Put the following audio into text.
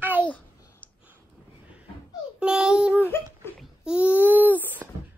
I name is.